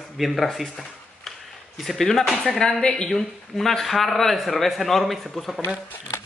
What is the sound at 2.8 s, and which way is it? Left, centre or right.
Speech, centre.